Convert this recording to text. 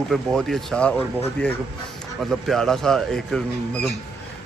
पे बहुत ही अच्छा और बहुत ही एक मतलब प्यारा सा एक मतलब।